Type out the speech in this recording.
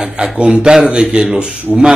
A contar de que los humanos.